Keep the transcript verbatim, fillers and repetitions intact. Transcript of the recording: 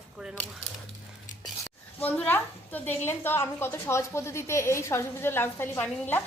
করে নেবো। বন্ধুরা, তো দেখলেন তো আমি কত সহজ পদ্ধতিতে এই সরস্বতী পুজোর লাঞ্চ থালি বানিয়ে নিলাম।